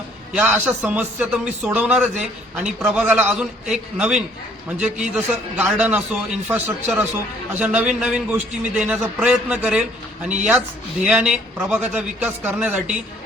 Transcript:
या अशा समस्या तर मी सोडवणारच आहे आणि प्रभागाला अजून एक नवीन, म्हणजे की जसं गार्डन असो, इन्फ्रास्ट्रक्चर असो, अशा नवीन नवीन गोष्टी मी देण्याचा प्रयत्न करेल आणि याच ध्येयाने प्रभागाचा विकास करण्यासाठी.